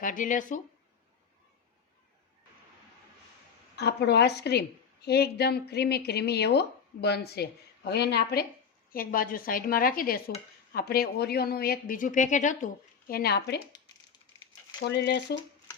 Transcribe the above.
કાઢી લેશું. આપણો આઈસ્ક્રીમ એકદમ ક્રીમી ક્રીમી એવો બનશે. હવે એને આપણે એક બાજુ સાઈડમાં રાખી દઈશું. આપણે ઓરિયોનું એક બીજું પેકેટ હતું, એને આપણે ખોલી લેશું.